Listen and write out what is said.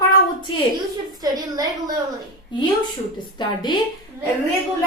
করা উচিত। You should study regularly. You should study regularly.